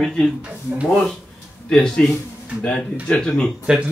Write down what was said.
Which is most tasty, that is chutney.